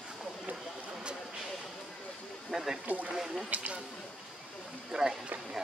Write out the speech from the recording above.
មានតែពូយើងក្រេះ។